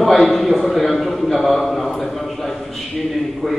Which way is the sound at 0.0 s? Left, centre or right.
Centre.